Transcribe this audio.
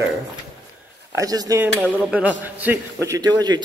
I just needed my little bit of, see, what you do is you